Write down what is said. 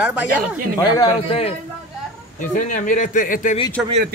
Ya lo tiene, Oiga usted, Yesenia, mire este bicho, mire.